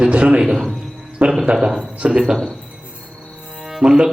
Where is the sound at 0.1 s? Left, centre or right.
Right.